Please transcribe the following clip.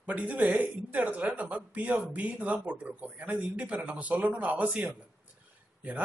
But இதுவே இந்த இடத்துல நம்ம பி ஆஃப் பின்னு தான் போட்டிருக்கோம். ஏன்னா இது இண்டிபெண்ட், நம்ம சொல்லணும்னு அவசியம் இல்லை. ஏன்னா